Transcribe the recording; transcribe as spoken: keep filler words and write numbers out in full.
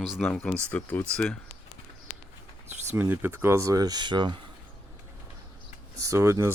З Днем Конституції. Щось мені підказує, що сьогодні.